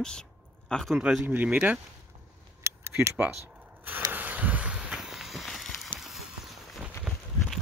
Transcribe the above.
38 mm. Viel Spaß!